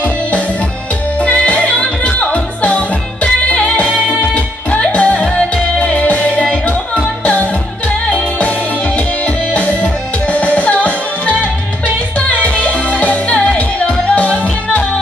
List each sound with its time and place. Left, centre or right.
1.2 s music: centre